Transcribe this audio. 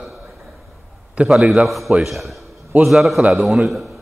Tepaliklar qilib qo'yishadi. O'zlari qiladi uni.